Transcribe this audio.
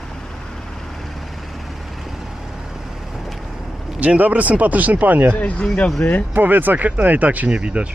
Dzień dobry, sympatyczny panie. Cześć, dzień dobry. Powiedz, jak... Ej, tak się nie widać.